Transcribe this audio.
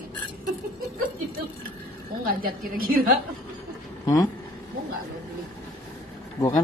Gitu. Mau nggak, Jat, kira-kira? Hmm? Mau nggak lo beli? Gua kan.